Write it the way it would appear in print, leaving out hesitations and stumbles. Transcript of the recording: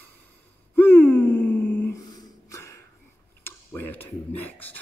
Where to next?